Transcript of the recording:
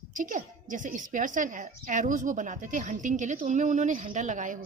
ठीक है, जैसे Spears and arrows वो बनाते थे हंटिंग के लिए, तो उनमें उन्होंने हैंडल लगाए।